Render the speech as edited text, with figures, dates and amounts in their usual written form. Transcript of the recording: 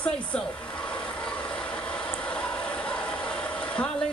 Say so. Hallelujah.